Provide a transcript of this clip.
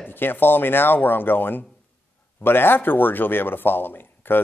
You can't follow me now where I'm going, but afterwards you'll be able to follow me.